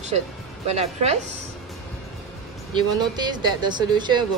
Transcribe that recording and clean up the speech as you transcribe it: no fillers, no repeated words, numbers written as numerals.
When I press, you will notice that the solution will